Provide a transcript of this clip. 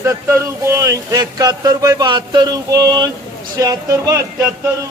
70 रुपये, 71 रुपये, 72 रुपये, 76 रुपये, 78.